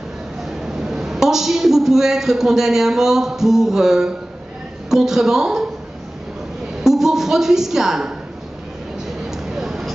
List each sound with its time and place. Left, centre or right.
0.5 s a woman's voice: centre
6.8 s a woman's voice: centre
9.3 s a sound: centre